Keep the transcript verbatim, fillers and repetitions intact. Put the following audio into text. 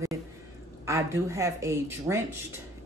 it. I do have a drenched.